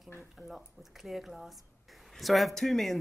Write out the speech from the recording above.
A lot with clear glass. So I have two main